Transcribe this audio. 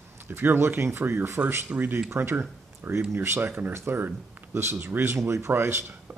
If you're looking for your first 3D printer, or even your second or third, this is reasonably priced.